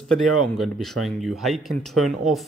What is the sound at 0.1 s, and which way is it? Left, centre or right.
Speech, centre.